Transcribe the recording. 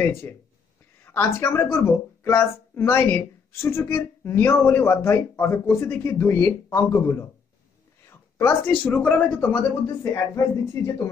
হয়েছে। আজকে আমরা করব ক্লাস 9-এর সূচকের নিয়মাবলী অধ্যায় অর্থাৎ কষে দেখি 2 এর অঙ্কগুলো। ক্লাসটি শুরু করার আগে তোমাদের উদ্দেশ্যে অ্যাডভাইস দিচ্ছি যে তোমরা